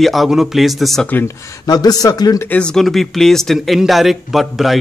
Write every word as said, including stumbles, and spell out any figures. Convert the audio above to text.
We are going to place this succulent. Now this succulent is going to be placed in indirect but bright.